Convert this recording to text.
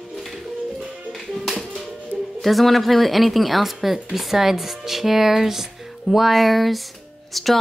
Doesn't want to play with anything else but besides chairs, wires, straw.